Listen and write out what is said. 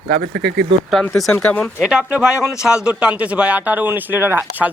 গাভী থেকে কি দুধ টানতেছেন কেমন? এটা আপনি ভাই এখন শাল দুধ টানতেছে ভাই, 18-19 লিটার শাল।